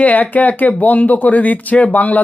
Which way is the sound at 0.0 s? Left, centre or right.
Left.